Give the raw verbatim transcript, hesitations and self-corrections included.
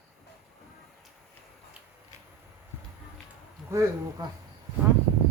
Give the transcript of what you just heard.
Okay, ano ka? Ha?